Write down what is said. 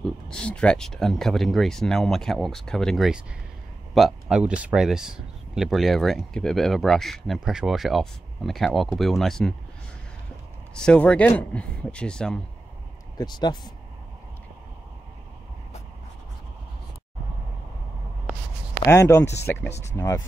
stretched and covered in grease, and now all my catwalk's covered in grease. But I will just spray this liberally over it, give it a bit of a brush, and then pressure wash it off, and the catwalk will be all nice and silver again, which is good stuff. And on to Slickmist. Now I've